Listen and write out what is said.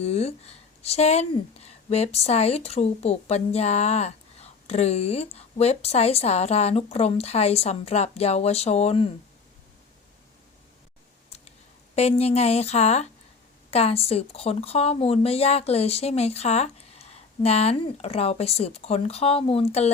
อ เช่น เว็บไซต์ทรูปลูกปัญญา หรือเว็บไซต์สารานุกรมไทยสำหรับเยาวชน เป็นยังไงคะ การสืบค้นข้อมูลไม่ยากเลยใช่ไหมคะ งั้นเราไปสืบค้นข้อมูลกัน